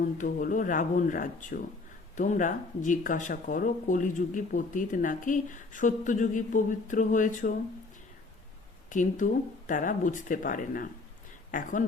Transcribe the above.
তো হলো রাবণ রাজ্য। তোমরা জিজ্ঞাসা করো কলিযুগী পতিত নাকি সত্যযুগী পবিত্র হয়েছ, কিন্তু তারা বুঝতে পারে না। এখন।